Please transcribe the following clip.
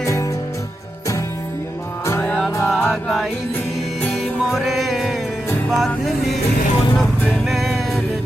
মায়া লাগাইলি মোরে, বাঁধলি কোন প্রেমের।